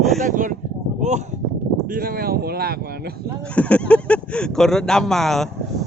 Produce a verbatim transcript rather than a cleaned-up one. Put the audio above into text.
ถ้าคนโอ้ ดีนะไม่เอาหัวลากมาเนอะ คนรถดำมาเหรอ?